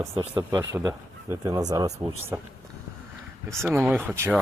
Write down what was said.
161, де дитина зараз вчиться. І все на моїх очах.